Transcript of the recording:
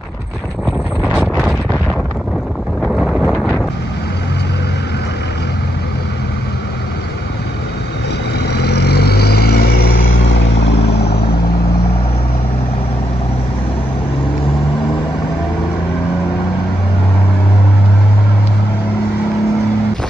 (no speech)